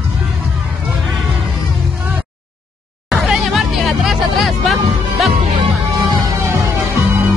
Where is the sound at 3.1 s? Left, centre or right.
Centre.